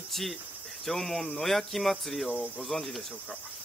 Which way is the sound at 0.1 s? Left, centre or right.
Centre.